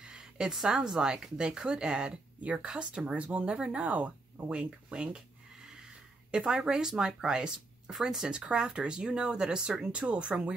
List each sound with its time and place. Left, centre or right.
0.0 s a sound: centre
0.5 s speech: centre; by 4.6 s right
4.6 s speech: right
5.1 s a sound: centre
6.3 s speech: right
8.3 s speech: right